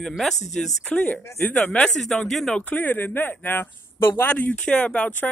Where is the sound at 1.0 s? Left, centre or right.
Centre.